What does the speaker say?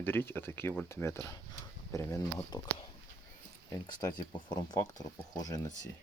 Внедрить отакий вольтметр переменного тока. Він, кстати, по форм-фактору похожий на ці.